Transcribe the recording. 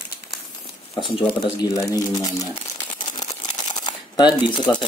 Langsung coba pedas gilanya gimana. Tadi setelah saya